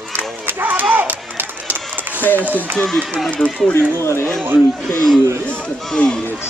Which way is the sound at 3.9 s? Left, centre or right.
Left.